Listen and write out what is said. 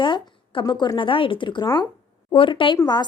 கம்புக்குருணை தான் எடுத்துருக்குறோம். ஒரு டைம் வாஷ்.